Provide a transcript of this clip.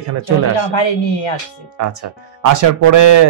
এখানে চলে আসে, বাড়ি নিয়ে আসছে। আচ্ছা, আসার পরে।